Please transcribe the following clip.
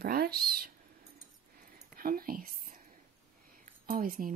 Brush. How nice. Always need